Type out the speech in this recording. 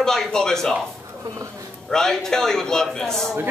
If I can pull this off. Right? Kelly would love this.